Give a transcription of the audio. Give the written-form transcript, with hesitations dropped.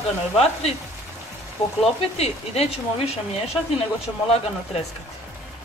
Laganoj vatri poklopiti i nećemo više miješati, nego ćemo lagano treskati.